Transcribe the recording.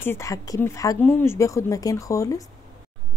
تتحكمي في حجمه، مش بياخد مكان خالص.